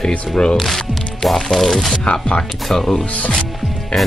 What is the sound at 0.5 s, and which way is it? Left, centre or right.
Speech, centre.